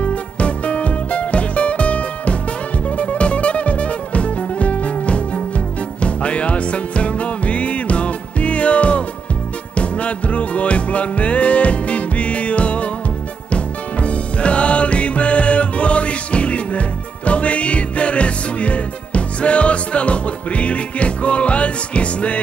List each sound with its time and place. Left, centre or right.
0.0 s music: left